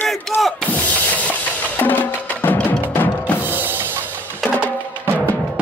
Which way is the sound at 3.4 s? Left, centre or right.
Right.